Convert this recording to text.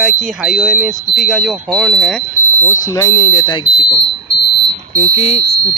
है कि हाईवे में स्कूटी का जो हॉर्न है वो सुनाई नहीं देता है किसी को, क्योंकि स्कूटी।